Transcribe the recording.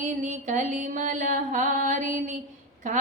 కలిమలహారిణి.